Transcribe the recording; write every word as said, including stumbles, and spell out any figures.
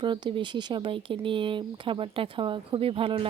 প্রতিবেশী সবাইকে নিয়ে খাবারটা খাওয়া খুবই ভালো লাগে।